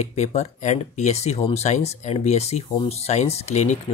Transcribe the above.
Paper and BSc home science and BSc home science clinic।